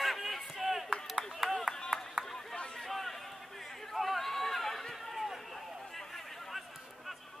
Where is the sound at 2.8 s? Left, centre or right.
Centre.